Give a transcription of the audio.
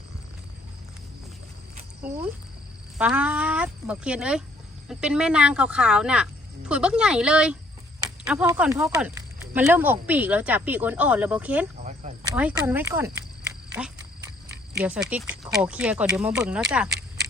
อุ้ย ปาดบอกเคนเอ้ย มันเป็นแม่นางขาวๆน่ะ ถ้วยบักใหญ่เลย เอาพอก่อนพอก่อน มันเริ่มออกปีกแล้วจ้ะปีกอ่อนๆแล้วบอกเคน เอาไว้ก่อน ไว้ก่อนไว้ก่อน ไป เดี๋ยวสติ๊กขอเคลียร์ก่อนเดี๋ยวมาเบิ่งเนาะจ้ะ